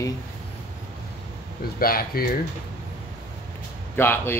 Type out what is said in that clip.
Is back here. Gotley